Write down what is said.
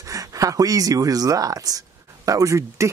How easy was that? That was ridiculous.